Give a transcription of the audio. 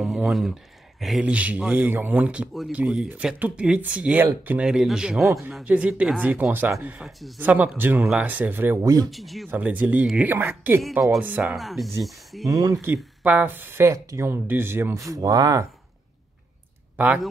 Moun relijye, yon moun ki fè tout rityèl ki nan relijyon. Jezi te di konsa, sa m ap di nou la, se vre, wi. Sa vle di li remake pawòl sa. Li di, moun ki pa fèt yon dezyèm fwa, pa.